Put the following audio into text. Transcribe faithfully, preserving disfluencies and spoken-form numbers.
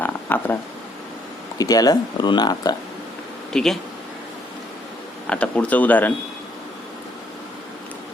अकरा. किती आलं? ऋण अकरा. ठीक आहे. आता पुढचं उदाहरण.